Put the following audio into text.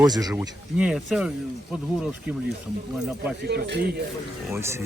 Розі живуть. Ні, це під Гуровським лісом. У мене пасіка стоїть. Ось.